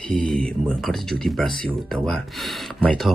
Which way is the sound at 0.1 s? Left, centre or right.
Centre.